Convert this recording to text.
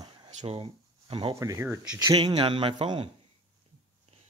So I'm hoping to hear a cha-ching on my phone.